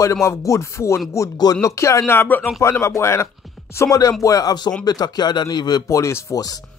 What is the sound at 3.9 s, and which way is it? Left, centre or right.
Speech, left.